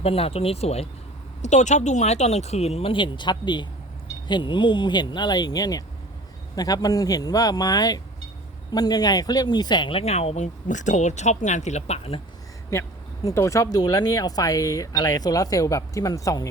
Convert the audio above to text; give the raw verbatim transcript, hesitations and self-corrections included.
บรรณาตัวนี้สวย โตชอบดูไม้ตอนกลางคืน มันเห็นชัดดี เห็นมุมเห็นอะไรอย่างเงี้ยเนี่ย นะครับ มันเห็นว่าไม้ มันยังไงเขาเรียกมีแสงและเงาบางบางโตชอบงานศิลปะนะเนี่ยบางโตชอบดูแล้วนี่เอาไฟอะไรโซลาร์เซลล์แบบที่มันส่อง